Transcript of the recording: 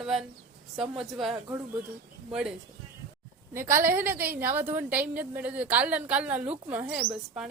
સમજવા ઘણું બધું મળે છે. ને કાલે હે ને કઈ નાવા ધોવાનો ટાઈમ નથી મળ્યો, તો કાલના ને કાલના લુકમાં હે બસ પાણી.